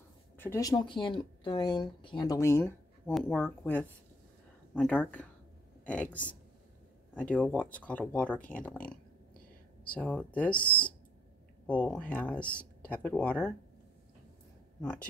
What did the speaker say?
Traditional candling won't work with my dark eggs. I do what's called a water candling. So this bowl has tepid water, not too